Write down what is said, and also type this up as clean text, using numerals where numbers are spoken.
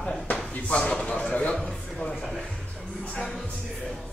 引っ張ったことあるよ。